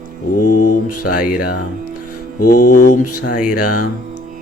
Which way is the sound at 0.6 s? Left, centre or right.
Left.